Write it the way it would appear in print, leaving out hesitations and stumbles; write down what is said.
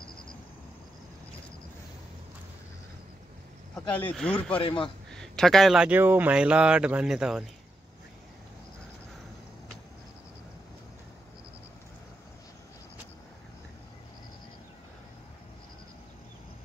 थकाइले झुर परेमा। ठकाइ लाग्यो माइलड भन्ने त हो नि।